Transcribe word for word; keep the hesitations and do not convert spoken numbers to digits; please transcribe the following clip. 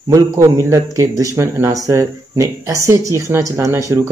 मुल्क व मिल्लत के दुश्मन अनासर ने ऐसे चीखना चिल्लाना शुरू।